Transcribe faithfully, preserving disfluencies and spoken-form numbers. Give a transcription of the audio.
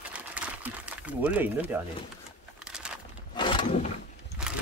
이거 원래 있는데 안에.